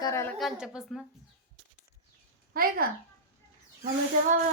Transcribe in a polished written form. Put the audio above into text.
करायला कालच्यापासनं आहे का? मम्मीच्या बाबा.